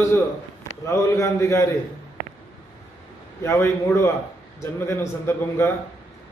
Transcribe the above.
ఈరోజు రాహుల్ గాంధీ గారి 53వ జన్మదినం సందర్భంగా.